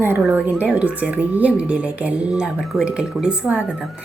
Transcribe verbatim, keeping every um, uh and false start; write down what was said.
വ്ളോഗിന്റെ ഒരു ചെറിയ വീഡിയോയിലേക്ക് എല്ലാവർക്കും ഒരിക്കൽ കൂടി സ്വാഗതം.